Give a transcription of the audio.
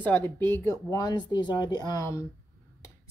These are the big ones. These are the